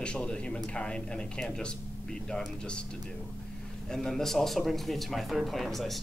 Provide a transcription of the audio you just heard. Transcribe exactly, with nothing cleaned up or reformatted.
To humankind, and it can't just be done just to do. And then this also brings me to my third point, as I